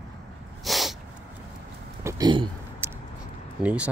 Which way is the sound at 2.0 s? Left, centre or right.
Centre.